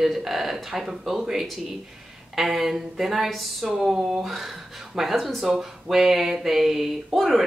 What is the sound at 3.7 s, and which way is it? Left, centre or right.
Speech, centre.